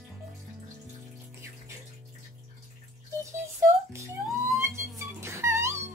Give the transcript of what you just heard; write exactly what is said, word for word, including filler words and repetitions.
This is so cute. It's so tiny.